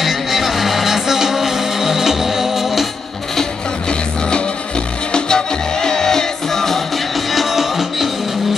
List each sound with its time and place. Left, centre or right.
0.0 s music: centre
5.1 s music: left
7.3 s music: centre